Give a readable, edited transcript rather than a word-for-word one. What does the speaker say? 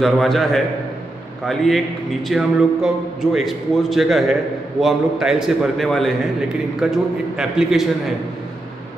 दरवाज़ा है, खाली एक नीचे हम लोग का जो एक्सपोज जगह है वो हम लोग टाइल से भरने वाले हैं, लेकिन इनका जो एप्लीकेशन है।